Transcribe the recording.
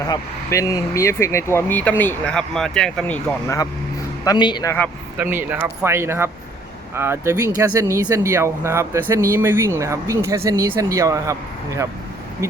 นะครับ เป็นมีเอฟเฟกต์ในตัวมีตำหนินะครับ มาแจ้งตำหนิก่อนนะครับ ตำหนินะครับตำหนินะครับ ไฟนะครับ จะวิ่งแค่เส้นนี้เส้นเดียวนะครับ แต่เส้นนี้ไม่วิ่งนะครับ วิ่งแค่เส้นนี้เส้นเดียวนะครับนี่ครับ มี